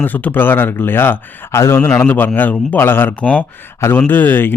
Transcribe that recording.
அந்த சுற்று பிரகாரம் இருக்கு இல்லையா, அதில் வந்து நடந்து பாருங்கள், அது ரொம்ப அழகாக இருக்கும். அது வந்து.